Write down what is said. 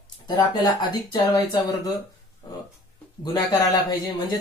तर आपल्याला अधिक 4 वायचा वर्ग गुणाकार आला पाहिजे. म्हणजे.